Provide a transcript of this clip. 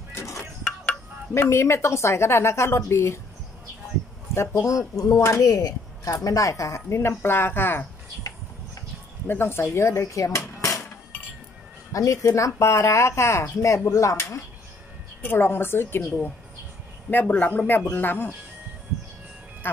ไม่มีไม่ต้องใส่ก็ได้นะคะรสดี แต่ผงนัวนี่ขาดไม่ได้ค่ะ นี่น้ำปลาค่ะ ไม่ต้องใส่เยอะเดี๋ยวเค็ม อันนี้คือน้ำปลาร้าค่ะ แม่บุญหลำ ก็ลองมาซื้อกินดู แม่บุญหลำหรือแม่บุญล้ำ